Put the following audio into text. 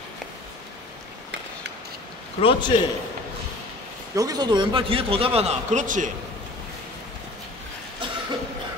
그렇지. 여기서도 왼발 뒤에 더 잡아놔. 그렇지.